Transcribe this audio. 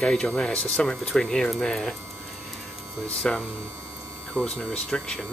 Gauge on there, so something between here and there was causing a restriction.